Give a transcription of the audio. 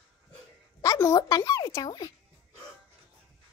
Bác một bắn hết rồi cháu này.